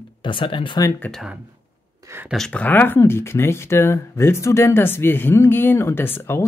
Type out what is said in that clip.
Das hat ein Feind getan. Da sprachen die Knechte: Willst du denn, dass wir hingehen und es